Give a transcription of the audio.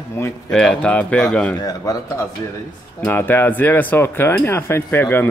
Muito. É, tava pegando. É, agora a traseira, é isso? Tá. Na traseira socando e a frente pegando.